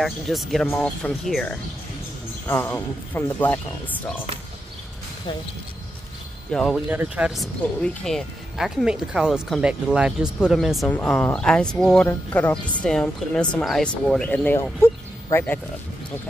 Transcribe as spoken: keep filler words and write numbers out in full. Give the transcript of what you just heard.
I can just get them off from here, um, from the black-owned stall. Okay. Y'all, we gotta try to support what we can. I can make the collards come back to life. Just put them in some uh, ice water, cut off the stem, put them in some ice water, and they'll whoop, right back up. Okay.